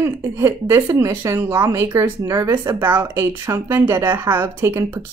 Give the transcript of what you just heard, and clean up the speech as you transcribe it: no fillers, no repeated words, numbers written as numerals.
This admission, lawmakers nervous about a Trump vendetta have taken